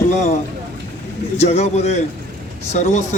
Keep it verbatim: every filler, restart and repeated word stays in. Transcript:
आपला जगामध्ये सर्वच.